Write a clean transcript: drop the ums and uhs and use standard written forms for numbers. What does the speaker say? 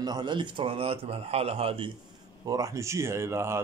انه الإلكترونات بهالحالة هذه، وراح نجيها إلى هذا.